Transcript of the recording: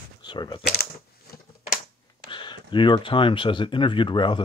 Sorry about that. The New York Times says it interviewed Routh